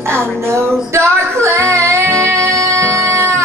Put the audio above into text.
I know dark clouds.